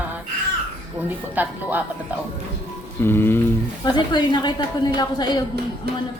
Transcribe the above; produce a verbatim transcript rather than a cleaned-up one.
Kung hindi po tatlo, apat na taon. Mm. Kasi po, yung nakita po nila ako sa ilog, umano.